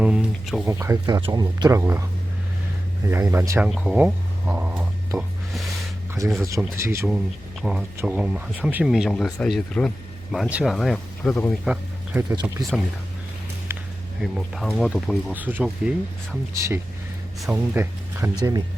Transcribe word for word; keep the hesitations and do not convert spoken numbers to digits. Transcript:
조금 가격대가 조금 높더라고요. 양이 많지 않고 어, 또 가정에서 좀 드시기 좋은 어, 조금 한 삼십 밀리리터 정도의 사이즈들은 많지가 않아요. 그러다 보니까 가격대가 좀 비쌉니다. 여기 뭐 방어도 보이고 수조기, 삼치, 성대, 간재미.